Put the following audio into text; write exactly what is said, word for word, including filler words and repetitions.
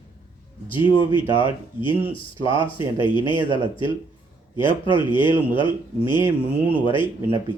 G O V dot in slash என்ற இணையதளத்தில் April ஏழு முதல் மே மூணு வரை விண்ணப்பி.